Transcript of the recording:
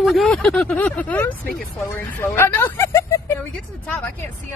Oh my God. Just make it slower and slower. I know. When we get to the top, I can't see.